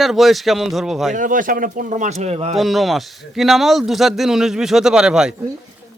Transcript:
এর বয়স কেমন ধরবো ভাই? এটার বয়স আপনার 15 মাস হবে ভাই। 15 মাস। কিনা মাল 2-4 দিন 19-20 হতে পারে ভাই।